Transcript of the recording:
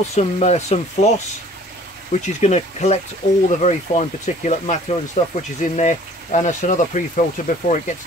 Some floss, which is going to collect all the very fine particulate matter and stuff which is in there, and that's another pre-filter before it gets